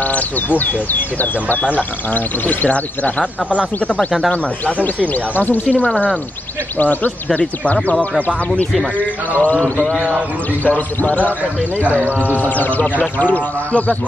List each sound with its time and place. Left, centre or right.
0.0 s speech: left
4.8 s speech: left
10.6 s speech: left